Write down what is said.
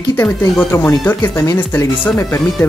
Aquí también tengo otro monitor que también es televisor, me permite